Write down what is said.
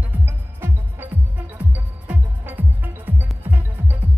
(no speech)